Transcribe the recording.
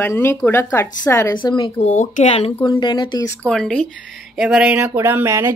అన్నీ కూడా కట్ శారీస్. మీకు ఓకే అనుకుంటేనే తీసుకోండి. ఎవరైనా కూడా మేనేజ్.